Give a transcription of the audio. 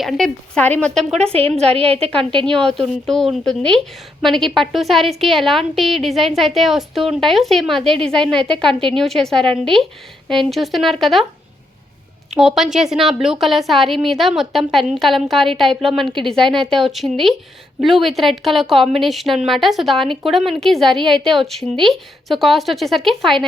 అంటే శారీ మొత్తం కూడా సేమ్ జరీ అయితే కంటిన్యూ అవుతుంటూ ఉంటుంది. మనకి పట్టు శారీస్కి ఎలాంటి డిజైన్స్ అయితే వస్తూ ఉంటాయో సేమ్ అదే డిజైన్ అయితే కంటిన్యూ చేశారండి. అండ్ చూస్తున్నారు కదా, ఓపెన్ చేసిన బ్లూ కలర్ శారీ మీద మొత్తం పెన్ కలంకారీ టైప్లో మనకి డిజైన్ అయితే వచ్చింది. Blue with red colour combination అనమాట. సో దానికి కూడా మనకి జరీ అయితే వచ్చింది. సో కాస్ట్ వచ్చేసరికి 5.